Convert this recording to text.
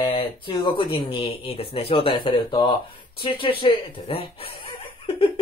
中国人にですね、招待されると、チュチュチュってね。